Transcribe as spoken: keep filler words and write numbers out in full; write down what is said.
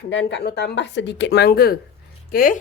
Dan Kak Noh tambah sedikit mangga. Okey.